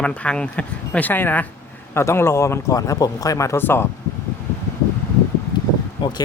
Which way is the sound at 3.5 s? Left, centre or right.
Left.